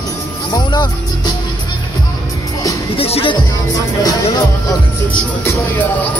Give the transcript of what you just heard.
Mona? You think she could? You know? Okay.